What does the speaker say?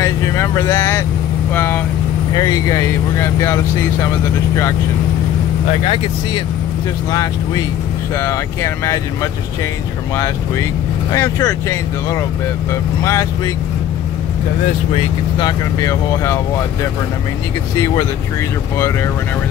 Guys, remember that? Well, here you go. We're going to be able to see some of the destruction. Like, I could see it just last week, so I can't imagine much has changed from last week. I mean, I'm sure it changed a little bit, but from last week to this week, it's not going to be a whole hell of a lot different. I mean, you can see where the trees are blowed over and everything.